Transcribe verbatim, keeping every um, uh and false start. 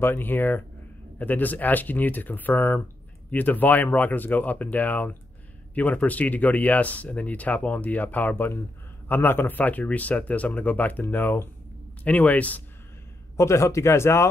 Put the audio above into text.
Button here, and then just asking you to confirm. Use the volume rockers to go up and down. If you want to proceed, you go to yes, and then you tap on the uh, power button. I'm not gonna factory reset this. I'm gonna go back to no. Anyways, hope that helped you guys out.